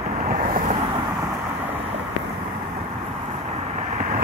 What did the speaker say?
(no speech)